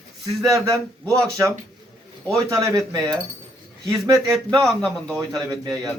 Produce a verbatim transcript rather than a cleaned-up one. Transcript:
Sizlerden bu akşam oy talep etmeye, hizmet etme anlamında oy talep etmeye geldim.